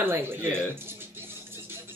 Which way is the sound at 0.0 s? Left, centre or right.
Right.